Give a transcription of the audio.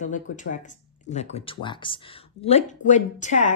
The Liquitex